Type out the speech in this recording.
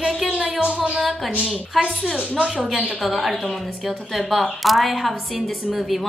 経験の用法の中に回数の表現とかがあると思うんですけど、例えば I have seen this movie.